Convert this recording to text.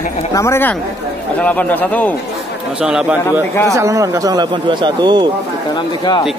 Nomornya, Kang? 0821 082 0821 363.